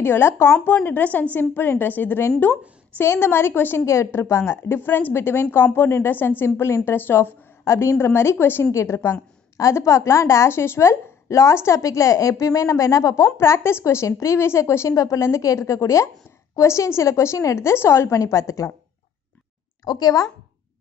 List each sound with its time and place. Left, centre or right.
0.0 s a woman's voice: left
0.8 s a woman's voice: left
19.8 s speech: left